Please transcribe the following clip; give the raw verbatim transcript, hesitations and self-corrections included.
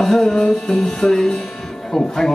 I heard them say. Oh, hang on.